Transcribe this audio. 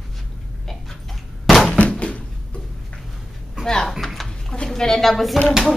Okay. Well, I think we're going to end up with 0.